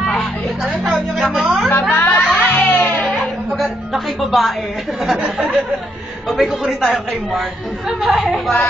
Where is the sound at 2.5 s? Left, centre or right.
Left.